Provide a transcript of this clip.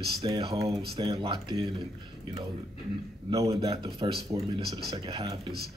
Staying home, staying locked in, and knowing that the first 4 minutes of the second half is